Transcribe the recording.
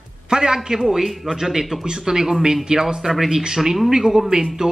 Fate anche voi, l'ho già detto qui sotto nei commenti, la vostra prediction in un unico commento.